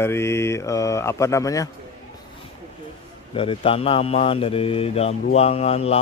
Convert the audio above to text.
Dari apa namanya? Dari tanaman, dari dalam ruangan,